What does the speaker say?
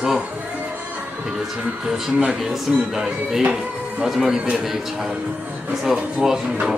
되게 재밌게 신나게 했습니다. 이제 내일 마지막인데 내일 잘 해서 도와준 거.